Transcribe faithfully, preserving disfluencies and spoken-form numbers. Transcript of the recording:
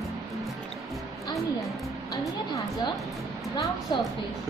Onion. Onion has a round surface.